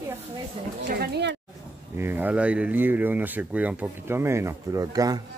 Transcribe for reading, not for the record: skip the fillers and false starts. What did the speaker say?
Al aire libre uno se cuida un poquito menos, pero acá.